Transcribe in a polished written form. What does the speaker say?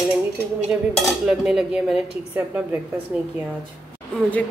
लेंगे क्योंकि मुझे अभी भूख लगने लगी है, मैंने ठीक से अपना ब्रेकफास्ट नहीं किया आज। मुझे।